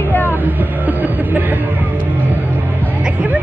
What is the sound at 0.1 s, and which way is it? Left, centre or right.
Music, left.